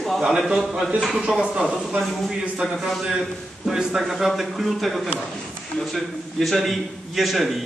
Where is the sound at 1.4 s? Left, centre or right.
Centre.